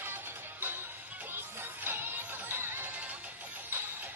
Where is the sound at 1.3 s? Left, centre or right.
Right.